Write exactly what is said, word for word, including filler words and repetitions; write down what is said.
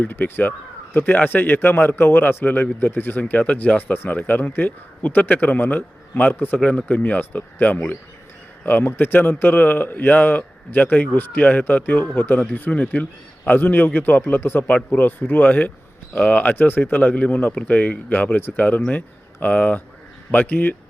पेक्षा तर ते अशा एका मार्कावर असलेल्या विद्यार्थ्याची संख्या आता जास्त असणार आहे, कारण ते उतरत्या क्रमानं मार्क सगळ्यांना कमी असतात. त्यामुळे अ, मग त्याच्यानंतर अ, या ज्या काही गोष्टी आहेत ते होताना दिसून येतील. अजून योग्य तो आपला तसा पाठपुरावा सुरू आहे. अ, आचारसंहिता लागली म्हणून आपण काही घाबरायचं कारण नाही. अ, बाकी.